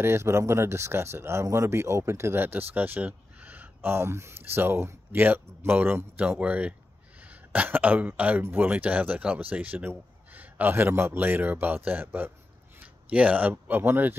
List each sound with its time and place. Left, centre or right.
0.0 s speech: right